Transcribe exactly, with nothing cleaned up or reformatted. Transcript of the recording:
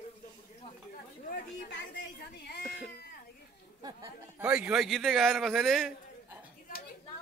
खै खै गीतै गाएन कसैले?